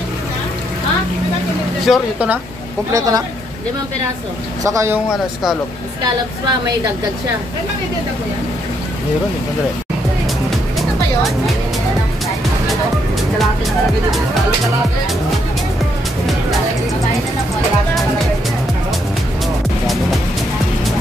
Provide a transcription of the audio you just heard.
Ha? Sure, ito na? Kompleto na? 5 piraso. Saka yung ano, scallop. Scallops pa, may dagdag siya. Ay, makikita ko yan. Meron eh, sandali. Ito ba yun? Kalahati na kalagay dito. Kalahati. Dami na.